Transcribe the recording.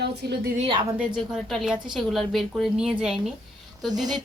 ছিল দিদির, আমাদের যে ঘরে ট্রলি আছে সেগুলো আর বের করে নিয়ে যায়নি। তো দিদি।